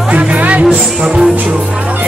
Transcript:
Y que me gusta mucho.